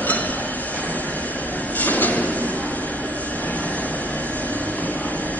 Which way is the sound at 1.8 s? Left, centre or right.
Left.